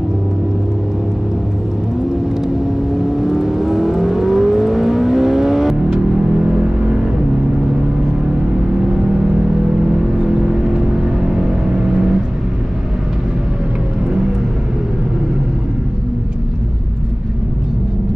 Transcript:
(no speech)